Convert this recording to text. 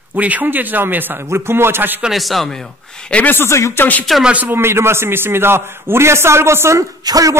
우리 형제자매의 싸움, 우리 부모와 자식 간의 싸움이에요. 에베소서 6장 10절 말씀 보면 이런 말씀이 있습니다. 우리의 싸울 것은 혈과